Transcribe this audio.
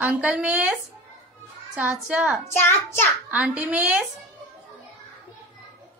Uncle means चाचा। चाचा। Auntie means?